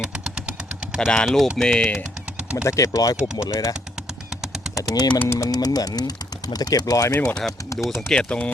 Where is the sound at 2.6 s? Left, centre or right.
Left.